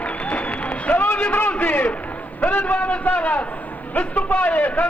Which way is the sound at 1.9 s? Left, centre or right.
Left.